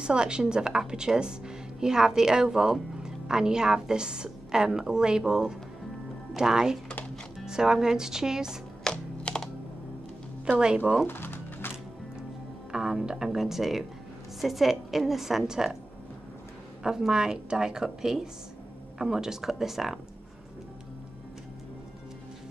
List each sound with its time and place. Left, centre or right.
0.0 s speech: right
8.9 s computer keyboard: left
11.1 s music: left
12.7 s speech: centre
16.8 s speech: centre